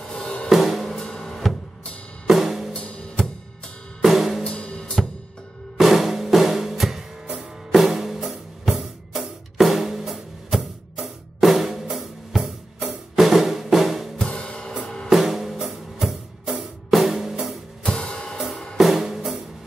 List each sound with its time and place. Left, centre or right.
0.1 s music: centre
0.5 s drum kit: centre
0.9 s drum: centre
2.2 s drum kit: centre
2.7 s music: left
4.0 s drum kit: centre
4.6 s drum kit: left
5.8 s music: centre
13.1 s drum: centre
14.1 s music: centre
15.0 s music: centre
17.8 s music: centre
18.8 s drum kit: centre